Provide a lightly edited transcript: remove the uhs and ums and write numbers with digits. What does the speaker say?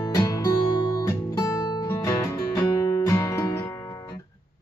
(no speech)